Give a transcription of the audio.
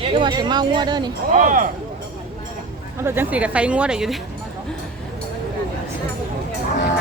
เดี๋ยวว่าจะเมางัวเด้อนี่ เอาแต่จังสีกับไซงัวได้อยู่ดิ